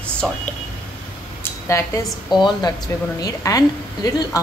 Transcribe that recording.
Salt. That is all that we're going to need, and little.